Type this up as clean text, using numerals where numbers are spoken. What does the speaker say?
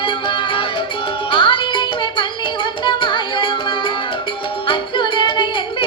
ஆலிலைமை பள்ளி கொண்ட மாயவா அச்சுதனை என்.